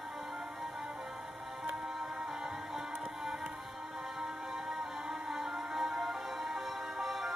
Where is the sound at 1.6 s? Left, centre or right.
Centre.